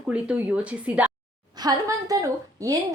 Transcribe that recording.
ಕುಳಿತು ಯೋಚಿಸಿದ. ಹನುಮಂತನು ಎಂದು.